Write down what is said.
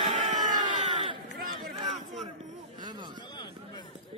Ένας.